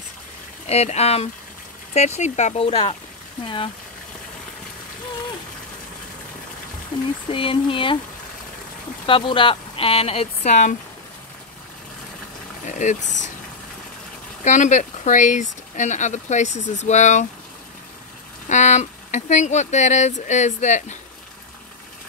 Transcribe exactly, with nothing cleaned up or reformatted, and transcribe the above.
It um, it's actually bubbled up now. Can you see in here? It's bubbled up and it's um, it's gone a bit crazed in other places as well. Um, I think what that is is that